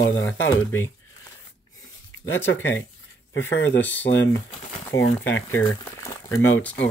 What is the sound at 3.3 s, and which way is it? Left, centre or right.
Speech, left.